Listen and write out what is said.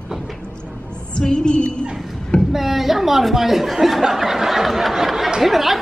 Sweetie. Man, y'all modify. Even I.